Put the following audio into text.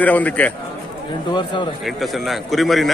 ಒಂದಕ್ಕೆ 8,500. 8 ಸಣ್ಣ ಕುರಿಮರಿನ.